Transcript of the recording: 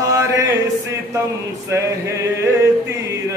सारे सितम सहती।